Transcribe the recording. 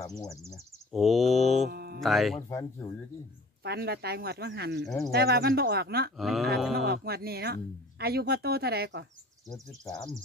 ามงวดนะ โอ้ ตาย มันฝันคิวอยู่ดิ ฝันว่าตายงวดว่างหัน เออ แต่ว่ามันบ่ออกเนาะ มันอาจจะมาออกงวดนี้เนาะ อายุพ่อโตเท่าใดก่อ 73